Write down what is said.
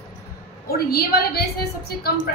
और ये वाले बेस है सबसे कम।